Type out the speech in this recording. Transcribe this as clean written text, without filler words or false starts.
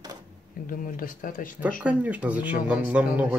Я думаю, достаточно. Да, конечно, зачем? Нам много.